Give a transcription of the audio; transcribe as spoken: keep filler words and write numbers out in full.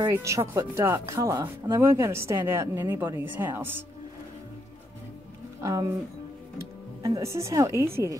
Very chocolate dark colour, and they weren't going to stand out in anybody's house. Um, and this is how easy it